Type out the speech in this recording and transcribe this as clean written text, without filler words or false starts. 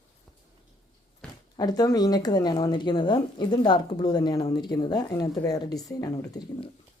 അടുത്ത വീനെക്ക് തന്നെയാണ് വന്നിരിക്കുന്നത്. ഇതും ഡാർക്ക് ബ്ലൂ തന്നെയാണ് വന്നിരിക്കുന്നത്. അതിനകത്ത് വേറെ ഡിസൈനാണ് കൊടുത്തിരിക്കുന്നത്.